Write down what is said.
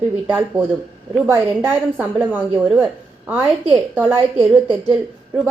விட்டால் போதும். ரூபாய் 2000 சம்பளம் வாங்கிய ஒருவர் 1978இல் ரூபாய்.